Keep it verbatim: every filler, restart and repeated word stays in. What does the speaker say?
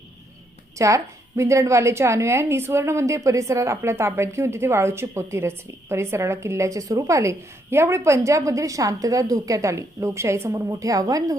चार, भिंद्रनवालेच्या अनुयायांनी सुवर्ण मंदिर परिसरात आपल्या ताब्यात घेऊन तिथे वाळूची पोती रचली. परिसराला किल्ल्याचे स्वरूप आले. यामुळे पंजाबमधील शांतता धोक्यात आली. लोकशाहीसमोर मोठे आव्हान.